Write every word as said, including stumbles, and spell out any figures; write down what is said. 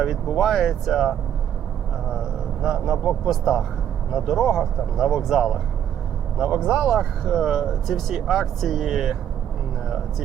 Відбувається е, на, на блокпостах, на дорогах, там, на вокзалах. На вокзалах е, ці всі акції, м, ці.